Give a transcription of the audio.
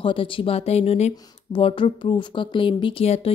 बहुत अच्छी बात है। इन्होंने वाटर प्रूफ का क्लेम भी किया है, तो।